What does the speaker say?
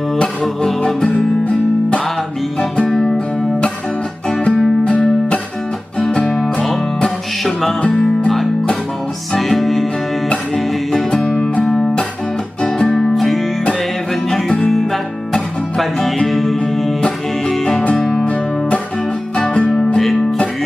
Ami, quand mon chemin a commencé, tu es venu m'accompagner et tu